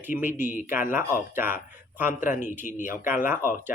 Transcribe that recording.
ที่ไม่ดี การละออกจากความตระหนี่ถี่เหนียว การละออกจ